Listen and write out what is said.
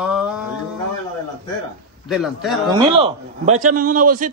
Ahí jugaba en la delantera. Delantero. Don Milo, va a echarme en una bolsita.